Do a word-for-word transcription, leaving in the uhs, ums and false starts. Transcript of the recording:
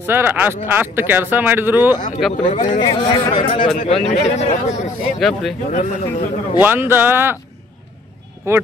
Sir, ಅಷ್ಟು ಅಷ್ಟು ಕೆಲಸ ಮಾಡಿದ್ರು. ಗಪ್ರಿ, ಒಂದು ಒಂದು ನಿಮಿಷ ಗಪ್ರಿ. ಒಂದು. ಕೋಟಿ.